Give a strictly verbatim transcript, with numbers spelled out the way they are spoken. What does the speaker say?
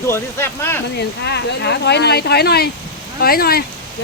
ถั่วที่แซ่บมาก มันเห็นค่าขาถอยหน่อยถอยหน่อยถอยหน่อย